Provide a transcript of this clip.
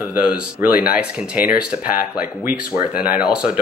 Of those really nice containers to pack like weeks worth, and I also don't